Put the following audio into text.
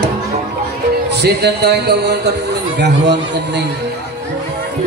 Sinten to ingkang wonten lenggah wonten ing.